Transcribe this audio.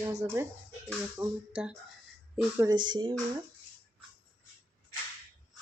যাবে, এরকম একটা করেছি আমরা।